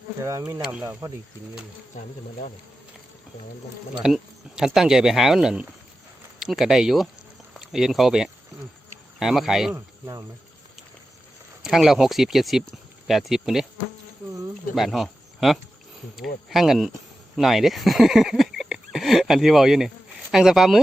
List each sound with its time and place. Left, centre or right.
0.2 s speech: right
0.6 s speech: centre
4.0 s speech: centre
9.7 s speech: right
11.6 s speech: centre
14.8 s speech: centre